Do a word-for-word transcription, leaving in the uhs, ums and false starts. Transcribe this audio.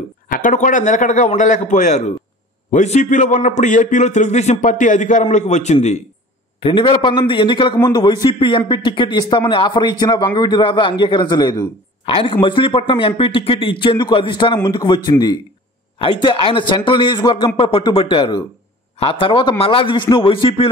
అక్కడ కూడా నిలకడగా ఉండలేకపోయారు. వైసీపీలో ఉన్నప్పుడు ఏపీలో తెలుగుదేశం పార్టీ అధికారంలోకి వచ్చింది. రెండు వేల పంతొమ్మిది ఎన్నికలకు ముందు YCP MP ticket ఇస్తామని ఆఫర్ ఇచ్చినా వంగవీటి రాధా అంగీకరించలేదు. ఆయనకు మచిలీపట్నం ఎంపీ టికెట్ ఇచ్చేందుకు అధిష్టానం ముందుకు వచ్చింది. అయితే ఆయన సెంట్రల్ నియోజకవర్గంపై పట్టుబట్టారు. ఆ తర్వాత మల్లాది విష్ణు వైసీపీలో.